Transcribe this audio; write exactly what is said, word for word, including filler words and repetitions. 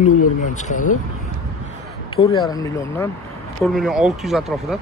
Dollar bilan chiqadi. To'rt yarim milliondan to'rt million olti yuz atrofida.